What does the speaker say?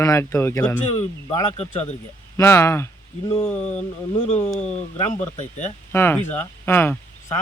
ಆಗ್ತವೆ ಕೆಲವೊಮ್ಮೆ. ಖರ್ಚು ಭಾಳ ಖರ್ಚು ಅದ್ರಿಗೆ. ಇನ್ನು 100 ಗ್ರಾಮ್ ಬರ್ತೈತೆ ಬೀಜ.